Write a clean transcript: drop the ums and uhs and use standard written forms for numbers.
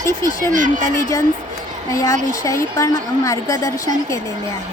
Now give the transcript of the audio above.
Artificial intelligence याविषयी पण मार्गदर्शन केलेले आहे.